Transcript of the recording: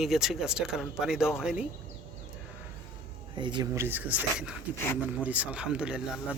গেছে গাছটা, কারণ পানি দেওয়া হয়নি। এই যে মরিচ গাছ দেখেন কি পরিমাণ মরিচ, আলহামদুলিল্লাহ। আল্লাহ।